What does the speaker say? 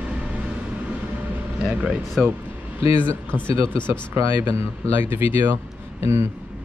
Yeah, great. So please consider to subscribe and like the video, and